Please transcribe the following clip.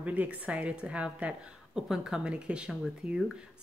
Really excited to have that open communication with you.